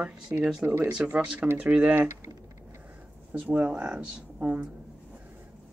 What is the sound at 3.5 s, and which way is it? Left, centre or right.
Speech, centre.